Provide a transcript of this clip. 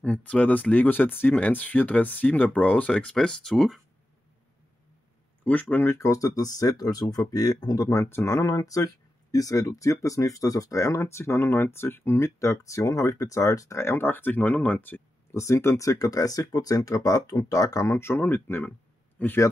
Und zwar das Lego Set 71437, der Browser Express Zug. Ursprünglich kostet das Set als UVP 119,99, ist reduziert bei Smyths Toys auf 93,99 und mit der Aktion habe ich bezahlt 83,99. Das sind dann circa 30% Rabatt und da kann man schon mal mitnehmen. Ich werde